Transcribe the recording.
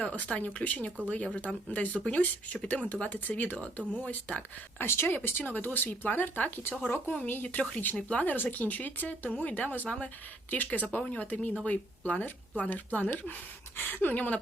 Останнє включення, коли я вже там десь зупинюсь, щоб піти монтувати це відео. Тому ось так. А ще я постійно веду свій планер, так, і цього року мій трьохрічний планер закінчується, тому йдемо з вами трішки заповнювати мій новий планер, планер, планер. Ну, на ньому.